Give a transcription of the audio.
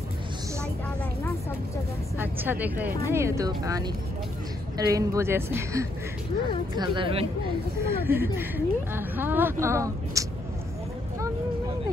Light आ रहा है ना सब जगह से। अच्छा दिख रहा है ना ये तो पानी, रेनबो जैसे कलर में। हाँ।